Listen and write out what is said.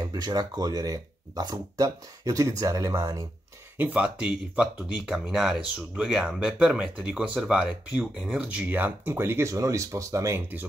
Semplice raccogliere la frutta e utilizzare le mani. Infatti il fatto di camminare su due gambe permette di conservare più energia in quelli che sono gli spostamenti.